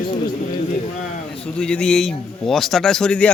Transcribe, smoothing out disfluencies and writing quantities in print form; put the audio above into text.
শুধু যদি এই বস্তাটা সরিয়ে দেওয়া।